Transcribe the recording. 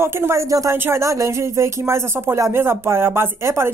Bom, aqui não vai adiantar a gente raidar, galera. A gente veio aqui mais é só pra olhar mesmo, a base é parede.